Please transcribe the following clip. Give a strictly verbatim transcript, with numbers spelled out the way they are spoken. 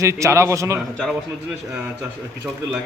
সেই চারা বসানোর হ্যাঁ, চারা বসানোর জন্য আহ, চাষ- কৃষকদের লাগে।